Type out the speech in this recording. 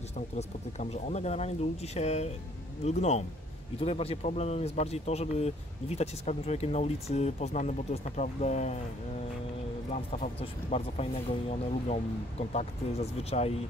Gdzieś tam, które spotykam, że one generalnie do ludzi się lgną. I tutaj bardziej problemem jest bardziej to, żeby nie witać się z każdym człowiekiem na ulicy poznany, bo to jest naprawdę dla Amstaffa coś bardzo fajnego i one lubią kontakty zazwyczaj.